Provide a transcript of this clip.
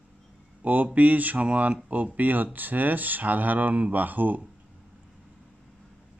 ওপি সমান ওপি হচ্ছে সাধারণ বাহু।